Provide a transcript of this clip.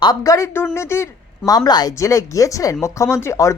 আবগারি দুর্নীতির মামলায় জেলে গিয়েছিলেন মুখ্যমন্ত্রী।